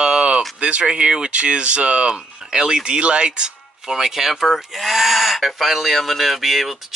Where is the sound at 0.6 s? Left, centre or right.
Right.